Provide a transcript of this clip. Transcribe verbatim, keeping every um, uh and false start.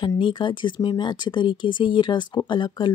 छन्नी का, जिसमें मैं अच्छे तरीके से ये रस को अलग कर।